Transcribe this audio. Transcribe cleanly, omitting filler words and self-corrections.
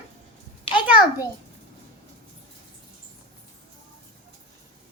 এটা হবে।